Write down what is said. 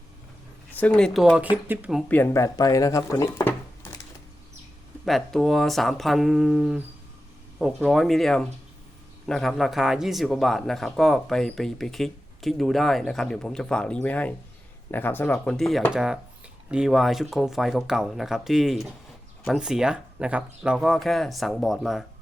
ซึ่งในตัวคลิปที่ผมเปลี่ยนแบตไปนะครับตัวนี้ แบตตัว 3,600 มิลลิแอม นะครับราคา 20 กว่าบาทนะครับ ก็ไปคลิกคลิกดูได้นะครับ เดี๋ยวผมจะฝากลิงก์ไว้ให้ นะครับสำหรับคนที่อยากจะ DIY ชุดโคมไฟเก่าๆนะครับที่ มันเสียนะครับ เราก็แค่สั่งบอร์ดมา